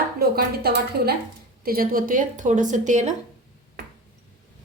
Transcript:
लोखंडी तवा ठेवलाय, त्याच्यात ओतूया थोडंसं तेल.